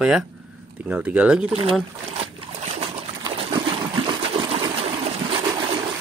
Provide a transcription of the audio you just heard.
Ya? Tinggal 3 lagi teman-teman.